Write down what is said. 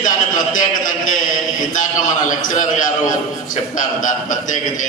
దాని ప్రత్యేకత అంటే ఇందాక మన లెక్చరర్ గారు చెప్పారు దాని ప్రత్యేకత.